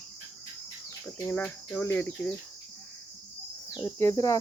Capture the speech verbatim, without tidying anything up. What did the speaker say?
பார்த்தீங்களா, ஜவுளி அடிக்குது. அதுக்கு எதிராக.